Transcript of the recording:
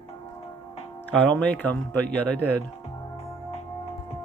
I don't make them, but yet I did.